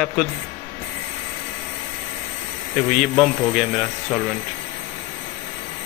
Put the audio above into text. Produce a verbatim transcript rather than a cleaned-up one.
आपको देखो ये बम्प हो गया मेरा सॉल्वेंट।